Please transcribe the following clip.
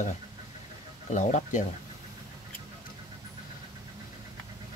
Rồi, cái lỗ đắp trơn.